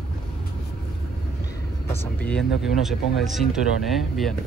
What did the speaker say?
Pasan pidiendo que uno se ponga el cinturón, ¿eh? Bien.